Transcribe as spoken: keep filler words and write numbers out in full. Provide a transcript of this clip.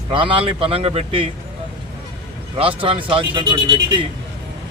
ప్రాణాల్ని పణంగా పెట్టి రాష్ట్రాన్ని సాధించినటువంటి వ్యక్తి.